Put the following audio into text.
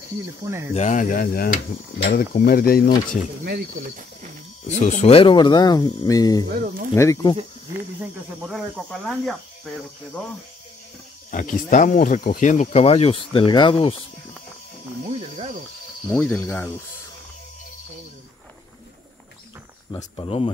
Sí, le pone. Ya. Dar de comer día y noche. El médico le... Su suero, ¿verdad? Mi suero, ¿no? Médico. Sí, dicen que se murió de Cocalandia, pero quedó. Aquí estamos recogiendo caballos delgados. Y muy delgados. Muy delgados. Las palomas.